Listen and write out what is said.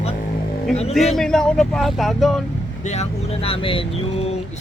Hindi, may nauna pa ata doon. Hindi, ang una namin, yung